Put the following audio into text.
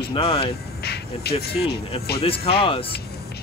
9 and 15. And for this cause